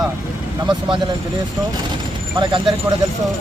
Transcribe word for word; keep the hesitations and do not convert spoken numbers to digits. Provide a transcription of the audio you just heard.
నమస్సుమాంజలను తెలియజేస్తూ, మనకందరికీ కూడా తెలుసు.